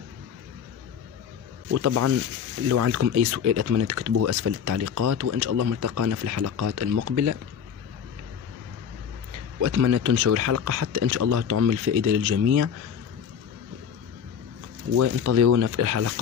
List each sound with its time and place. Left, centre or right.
1.7 s speech: right
9.6 s speech: right
15.0 s speech: right